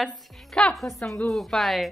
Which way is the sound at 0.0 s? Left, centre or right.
Centre.